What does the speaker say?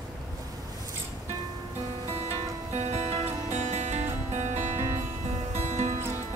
(no speech)